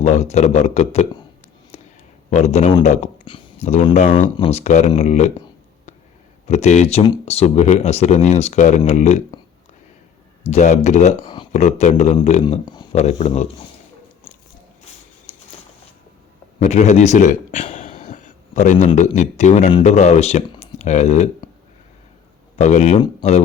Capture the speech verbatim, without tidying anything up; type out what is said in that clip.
അള്ളാഹുത്തല ബർക്കത്ത് വർധനവുണ്ടാക്കും. അതുകൊണ്ടാണ് നമസ്കാരങ്ങളിൽ, പ്രത്യേകിച്ചും സുബ്ഹ്, അസ്ർ എന്നീ നമസ്കാരങ്ങളിൽ ജാഗ്രത പുലർത്തേണ്ടതുണ്ട് എന്ന് പറയപ്പെടുന്നത്. മറ്റൊരു ഹദീസിൽ പറയുന്നുണ്ട്, നിത്യവും രണ്ട് പ്രാവശ്യം, അതായത് പകലിലും അതേപോലെ.